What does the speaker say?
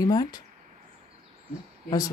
Jemand? Was?